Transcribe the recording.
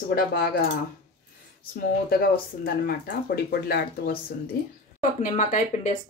కూడా బాగా స్మూత్గా వస్తుంది అనమాట, పొడి పొడిలాడుతూ వస్తుంది. ఒక నిమ్మకాయ పిండేసుకో.